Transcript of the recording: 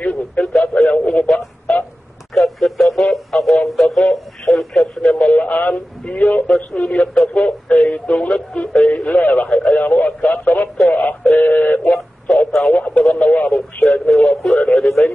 Intaas ayaan ugu ba karti darro, aqoon darro, xilkasnimo la-aan iyo mas-uuliyad darro ay dawladdu ay leedahay ayaan u arkaa, sababtoo ah waa socotaan wax badanna waanu sheegnay, waa ku celcelinay.